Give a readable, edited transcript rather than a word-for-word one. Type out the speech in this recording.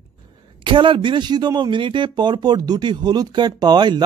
খেলার ৮২তম মিনিটে পরপর দুটি হলুদ কার্ড পাওয়ায়।